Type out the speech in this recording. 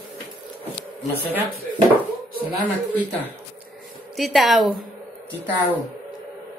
Masarap. Salamat, tita. Tita Au. Tita Au.